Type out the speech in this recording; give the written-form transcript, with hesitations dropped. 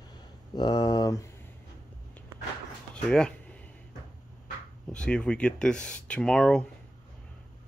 So yeah, we'll see if we get this tomorrow.